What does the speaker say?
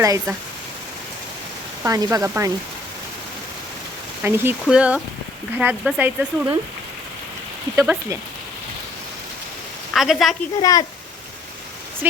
सोडायचा. पाणी बघा पाणी. आणि ही खुळं घरात बसायचं सोडून इथं बसल्या. अगं जा की घरात.